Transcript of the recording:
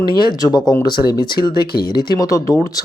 নিয়ে যুব কংগ্রেসের এই মিছিল দেখে রীতিমতো দৌড়।